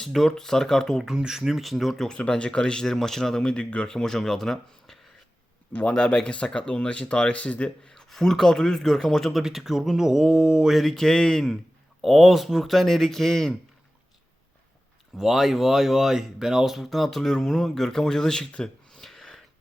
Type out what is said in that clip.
4 sarı kart olduğunu düşündüğüm için 4, yoksa bence kalecilerin maçın adamıydı Görkem Hocam adına. Van der Berg'in sakatlığı onlar için tarihsizdi. Full kadroyuz. Görkem Hocam da bir tık yorgundu. Oo, Harry Kane. Augsburg'dan Harry Kane. Vay vay vay. Ben Augsburg'dan hatırlıyorum bunu. Görkem Hoca da çıktı.